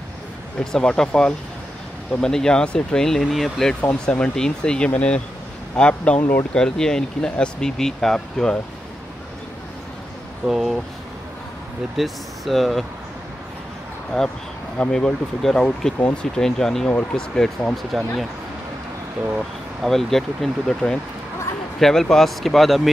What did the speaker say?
It's a waterfall. तो मैंने यहाँ से ट्रेन लेनी है प्लेटफॉर्म 17 से। ये मैंने ऐप डाउनलोड कर दिया है इनकी ना, SBB app जो है। तो with this app I am able to figure out कि कौन सी ट्रेन जानी है और किस प्लेटफॉर्म से जानी है। तो I will get it into the train. Travel pass के बाद अब।